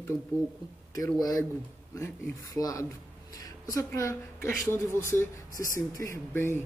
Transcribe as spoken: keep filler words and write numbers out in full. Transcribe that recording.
Tampouco ter o ego, né, inflado. Mas é para questão de você se sentir bem.